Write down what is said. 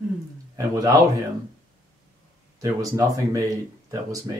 And without him, there was nothing made that was made.